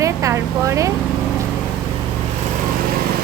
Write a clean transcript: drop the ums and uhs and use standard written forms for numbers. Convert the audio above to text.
তারপরে।